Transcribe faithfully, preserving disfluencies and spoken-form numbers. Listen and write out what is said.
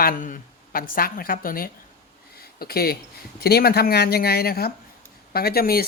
ปั่นปั่นซักนะครับตัวนี้ โอเค ทีนี้มันทำงานยังไงนะครับ มันก็จะมี